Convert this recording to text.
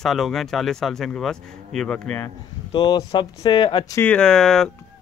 साल हो गए हैं, 40 साल से इनके पास ये बकरियां हैं। तो सबसे अच्छी।